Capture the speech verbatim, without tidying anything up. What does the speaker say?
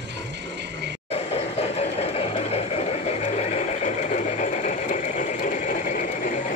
(no speech)